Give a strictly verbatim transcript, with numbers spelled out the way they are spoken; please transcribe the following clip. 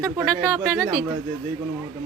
প্রোডাক্টটাও আপনারা দিতে আমরা যে যে কোনো মুহূর্তে।